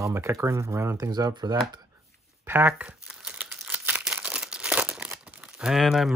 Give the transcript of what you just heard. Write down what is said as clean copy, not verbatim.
McEachran rounding things out for that pack. And I'm